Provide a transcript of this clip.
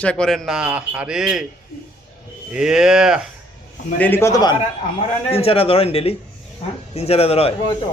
করেন না। আরে এ ডেলি কত পান? আমার 3-4 হাজার হয় ডেলি? হ্যাঁ? 3-4 হাজার হয়।